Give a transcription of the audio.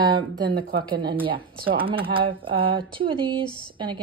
Then the Cluckin', and yeah. So I'm gonna have 2 of these, and again,